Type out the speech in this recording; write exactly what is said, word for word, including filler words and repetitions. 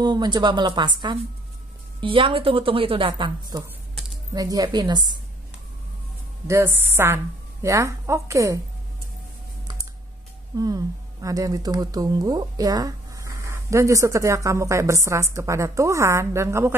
Mencoba melepaskan, yang ditunggu-tunggu itu datang tuh. Energi happiness. The Sun ya, oke. Hmm, ada yang ditunggu-tunggu ya. Dan justru ketika kamu kayak berserah kepada Tuhan dan kamu kayak